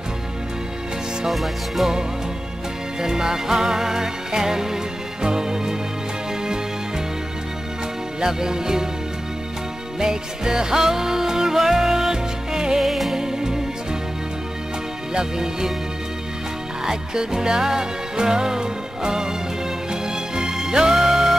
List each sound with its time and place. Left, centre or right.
1.2 s music: centre
3.0 s music: centre
8.2 s music: centre
9.9 s music: centre
12.8 s music: centre
13.2 s music: centre
15.1 s music: centre
16.8 s music: centre